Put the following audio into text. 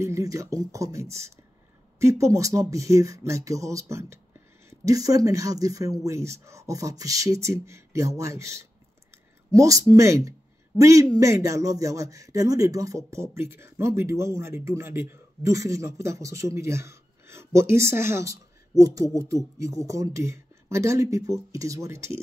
Leave their own comments. People must not behave like your husband. Different men have different ways of appreciating their wives. Most men, real men that love their wife, they no dey do am for public. Not be the one wey una dey do now, dey do finish, now put am for social media. But inside house, woto woto, you go come dey. My darling people, it is what it is.